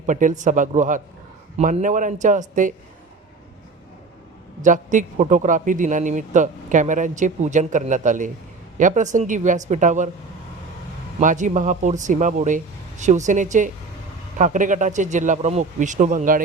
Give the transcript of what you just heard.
पटेल सभागृहात मान्यवरांच्या हस्ते जागतिक फोटोग्राफी दिनानिमित्त कॅमेऱ्यांचे पूजन करण्यात आले. याप्रसंगी व्यासपीठावर माजी महापौर सीमा बोडे, शिवसेनेचे ठाकरे गटाचे जिल्हाप्रमुख विष्णू भंगाडे.